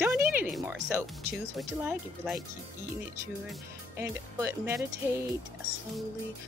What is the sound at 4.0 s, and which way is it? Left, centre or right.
Speech, centre.